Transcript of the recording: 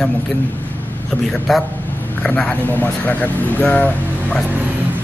Mungkin lebih ketat karena animo masyarakat juga pasti.